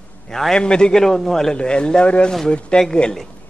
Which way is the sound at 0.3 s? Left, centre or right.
Centre.